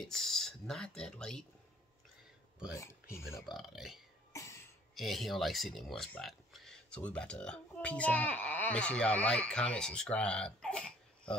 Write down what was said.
It's not that late, but he been up all day. And he don't like sitting in one spot. So we about to peace out. Make sure y'all like, comment, subscribe.